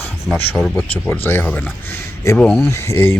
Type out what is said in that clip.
আপনার সর্বোচ্চ পর্যায়ে হবে না। এবং এই